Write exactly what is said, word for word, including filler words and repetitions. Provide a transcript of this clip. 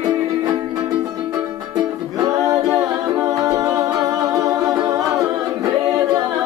გადამაგ.